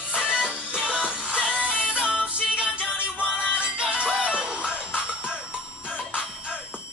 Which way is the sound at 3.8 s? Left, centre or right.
Centre.